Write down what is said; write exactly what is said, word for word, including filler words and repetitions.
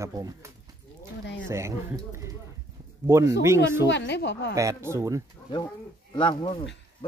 ครับผม ตัวใดล่ะ แสง บนวิ่ง ศูนย์ ล้วนๆเลยพ่อพ่อ แปดศูนย์ เดี๋ยวล่างหัว